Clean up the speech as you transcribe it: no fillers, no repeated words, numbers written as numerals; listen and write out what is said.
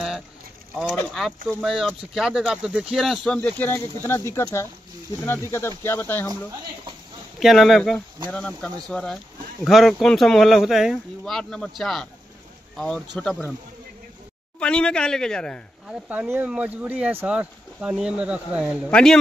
है। और आप तो मैं आपसे क्या देगा, आप तो देखिए रहे हैं, स्वयं देखिए रहे हैं कि कितना दिक्कत है, कितना दिक्कत है, अब क्या बताएं हम लोग। क्या नाम है आपका? मेरा नाम कामेश्वर है। घर कौन सा मोहल्ला होता है? ये वार्ड नंबर 4 और छोटा ब्रह्मपुर। पानी में कहाँ लेके जा रहे हैं? अरे पानी में मजबूरी है सर, पानी में रख रहे हैं लोग। पानी।